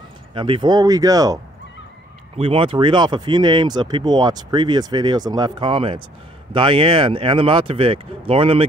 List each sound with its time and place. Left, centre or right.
0.3 s speech: right